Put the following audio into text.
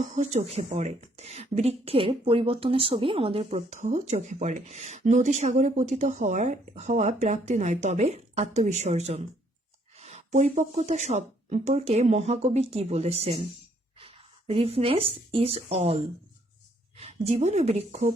চোখে পড়ে। বৃক্ষের পরিবর্তনের ছবি আমাদের প্রত্যহ চোখে পড়ে। নদী সাগরে পতিত হওয়া প্রাপ্তি নয়, তবে আত্মবিসর্জন। পরিপক্কতা সম্পর্কে মহাকবি কি বলেছেন? Ripeness is all. জীবন বৃক্ষ।